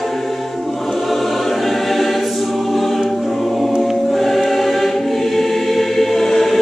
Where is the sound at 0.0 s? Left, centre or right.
Centre.